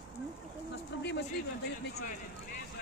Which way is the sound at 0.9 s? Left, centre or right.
Left.